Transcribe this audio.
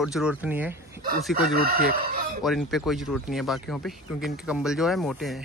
ज़रूरत नहीं है, उसी को ज़रूरत थी एक, और इन पे कोई ज़रूरत नहीं है बाकियों पे, क्योंकि इनके कंबल जो है मोटे हैं।